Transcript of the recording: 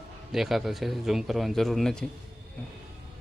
દેખાતા છે, ઝૂમ કરવાની જરૂર નથી.